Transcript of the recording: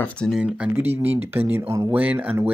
Afternoon, and good evening, depending on when and where.